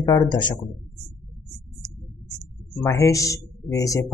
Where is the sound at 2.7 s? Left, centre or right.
Centre.